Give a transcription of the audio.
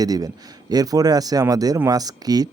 দিবেন। এরপরে আছে আমাদের মাস্কিট।